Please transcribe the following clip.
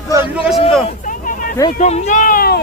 자, 유력하십니다. 대통령!